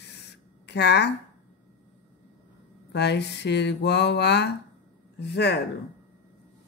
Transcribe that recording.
K vai ser igual a 0.